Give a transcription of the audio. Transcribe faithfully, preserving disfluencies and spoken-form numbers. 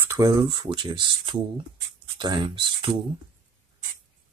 twelve, which is two times two,